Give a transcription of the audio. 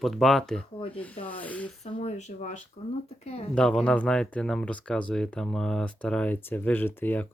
Подбати. Ходять, да, і самою вже важко. Ну таке. таке. Да, Вона, знаєте, нам розказує, там старається вижити.